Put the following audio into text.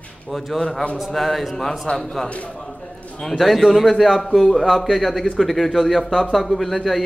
वो जो रहा मसला है उस्मान साहब का। अच्छा, इन दोनों में से आपको, आप क्या चाहते हैं, किसको टिकट, चौधरी आफ्ताब साहब को मिलना चाहिए?